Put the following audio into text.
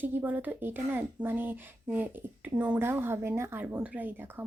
কী বলো তো, এটা না মানে একটু নোংরাও হবে না। আর বন্ধুরা এই দেখো।